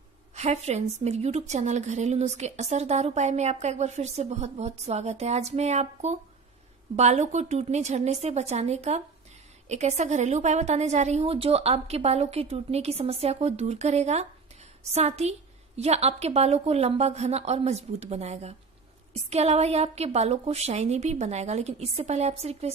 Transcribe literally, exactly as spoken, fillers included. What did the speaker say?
Hi friends, मेरे YouTube channel घरेलू नुस्खे असरदार उपाय में आपका एक बार फिर से बहुत बहुत स्वागत है। आज मैं आपको बालों को टूटने झड़ने से बचाने का एक ऐसा घरेलू उपाय बताने जा रही हूँ जो आपके बालों के टूटने की समस्या को दूर करेगा, साथ ही यह आपके बालों को लंबा, घना और मजबूत बनाएगा। इसके अलावा यह आपके बालों को शाइनी भी बनाएगा। लेकिन इससे पहले आपसे रिक्वेस्ट।